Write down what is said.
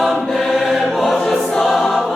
Де Божа слава.